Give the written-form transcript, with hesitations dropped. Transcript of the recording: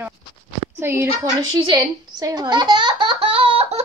So Unicorn, if she's in, say hi.